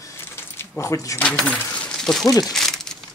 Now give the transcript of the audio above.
В охотничьем магазине. Подходит?